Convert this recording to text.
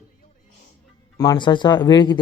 माणसाचा वेळ किती?